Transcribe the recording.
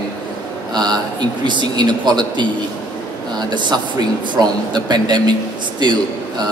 Increasing inequality, the suffering from the pandemic still.